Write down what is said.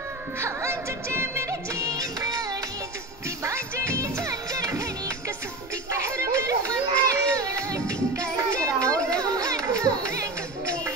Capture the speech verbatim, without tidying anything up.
हाँ जचे मेरे जींद आनी जुत्ती बाजनी झांझर घनी कसुती कहर मेरे मन आना टिक्का। नहीं दिख रहा हो, देखो। हाथों में।